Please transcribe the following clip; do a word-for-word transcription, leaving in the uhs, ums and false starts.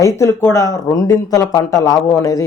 రైతులకు కూడా రెండింతల పంట లాభం అనేది.